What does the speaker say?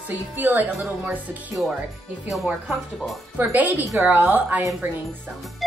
So you feel like a little more secure, you feel more comfortable. For baby girl, I am bringing some.